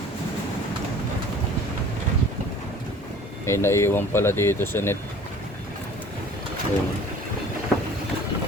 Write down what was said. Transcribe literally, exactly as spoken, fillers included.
May naiwan pala dito sa net. Ayun.